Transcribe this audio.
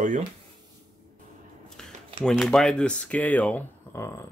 You. When you buy this scale,